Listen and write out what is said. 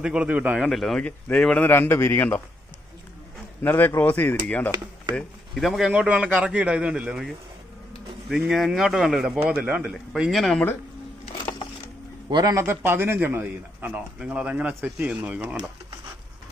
കൊളുത്തി വിട്ടാൽ കണ്ടില്ലേ? നോക്കി, ദേ ഇവിടെ നിന്ന് രണ്ട് പിരി കണ്ടോ, നേരത്തെ ക്രോസ് ചെയ്തിരിക്കുക കണ്ടോ. ഇത് നമുക്ക് എങ്ങോട്ട് വേണമെങ്കിലും കറക്കി ഇടാം. ഇത് കണ്ടില്ലേ, നോക്കി, ഇതിങ്ങനെ എങ്ങോട്ട് വേണമെങ്കിലും ഇടാം, പോകത്തില്ല, കണ്ടില്ലേ. അപ്പം ഇങ്ങനെ നമ്മൾ ഒരെണ്ണത്തെ 15 എണ്ണം ചെയ്യുന്നത് കണ്ടോ. നിങ്ങളതെങ്ങനെ സെറ്റ് ചെയ്യുന്നു നോക്കണം കണ്ടോ.